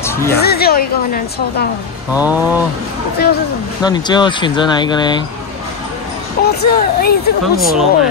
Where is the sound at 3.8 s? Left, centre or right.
Centre.